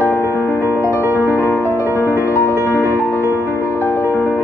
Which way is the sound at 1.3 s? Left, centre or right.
Left.